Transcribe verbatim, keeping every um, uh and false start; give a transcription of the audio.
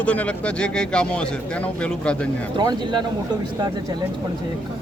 ખેડૂતોને લગતા જે કંઈ કામો હશે તેનું પહેલું પ્રાધાન્ય આપીશ. ત્રણ જિલ્લાનો મોટો વિસ્તાર છે, ચેલેન્જ પણ છે એક.